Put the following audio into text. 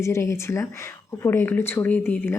ভেজে রেখেছিলাম, ওপরে এগুলো ছড়িয়ে দিয়ে দিলাম।